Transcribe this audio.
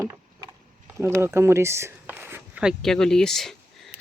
মরিচ ফাইকিয়া গলি গেছে।